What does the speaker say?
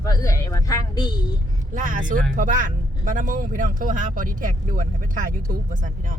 ว่าเอื้อยว่าทางดี ล่าสุดพอบ้านบานาโมงพี่น้องโทรหาพอดีแท็กด่วนให้ไปถ่าย YouTube ว่าซั่นพี่น้อง